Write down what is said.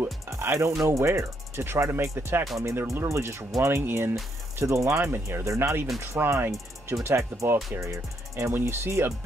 I don't know where, to try to make the tackle. I mean, they're literally just running in to the lineman here. They're not even trying to attack the ball carrier. And when you see a